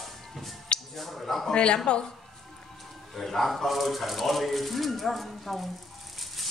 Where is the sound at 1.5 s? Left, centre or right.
Left.